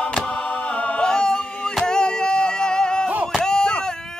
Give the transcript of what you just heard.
Oh yeah.